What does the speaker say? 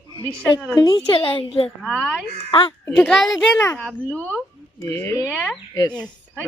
এক্ষুনি চলে আসলো। একটু গালে দে না। W A S.